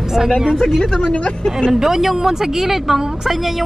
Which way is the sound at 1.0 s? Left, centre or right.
Centre.